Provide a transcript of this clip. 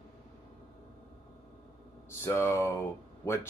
So, what